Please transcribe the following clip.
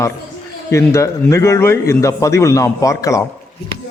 இந்த நிகழ்வை இந்த பதிவில் நாம் பார்க்கலாம்.